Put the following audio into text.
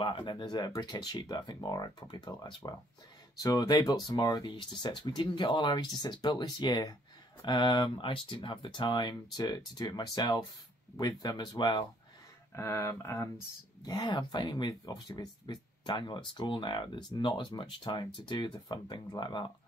And then there's a brickhead sheep that I think Morag probably built as well. So they built some more of the Easter sets. We didn't get all our Easter sets built this year. I just didn't have the time to do it myself with them as well. And yeah, I'm finding with Daniel at school now, there's not as much time to do the fun things like that.